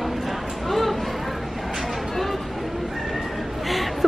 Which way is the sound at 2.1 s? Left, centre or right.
Centre.